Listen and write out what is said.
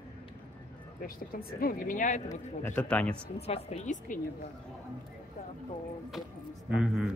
Да, что танцы... Ну, для меня это вот Это танец. Танцевать это искренне, да. Это про сдержанность. Угу.